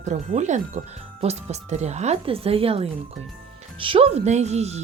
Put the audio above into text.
Прогулянку поспостерігати за ялинкою. Що в неї є?